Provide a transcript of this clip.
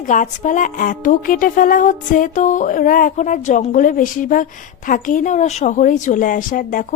গাছপালা এত কেটে ফেলা হচ্ছে, তো ওরা এখন আর জঙ্গলে বেশিরভাগ থাকেই না, ওরা শহরেই চলে আসে। আর দেখো।